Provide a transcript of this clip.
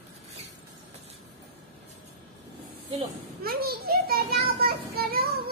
चलो। नीचे तो जाओ, बस करो।